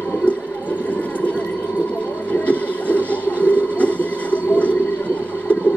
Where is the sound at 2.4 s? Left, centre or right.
Left.